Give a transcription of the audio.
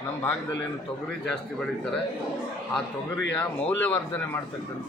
ನಮ್ಮ ಭಾಗದಲ್ಲಿ ಏನು ತೊಗರಿ ಜಾಸ್ತಿ ಬೆಳೀತಾರೆ, ಆ ತೊಗರಿಯ ಮೌಲ್ಯವರ್ಧನೆ ಮಾಡ್ತಕ್ಕಂಥ.